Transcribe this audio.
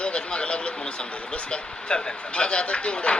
दोघांच मागं लागलो म्हणून समजायचं बस का. चालतंय. माझ्या हातात तेवढं.